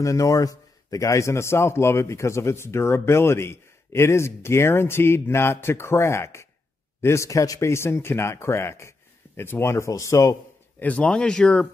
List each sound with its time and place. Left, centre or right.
0.0 s a man's voice: left
10.8 s speech: centre